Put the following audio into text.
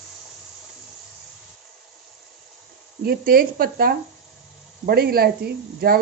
ये तेज पत्ता, बड़ी इलायची,